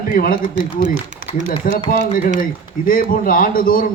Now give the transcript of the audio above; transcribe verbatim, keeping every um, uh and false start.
நன்றி வணக்கத்தை கூறி இந்த சிறப்பான நிகழ்வை இதே போன்ற ஆண்டுதோறும்.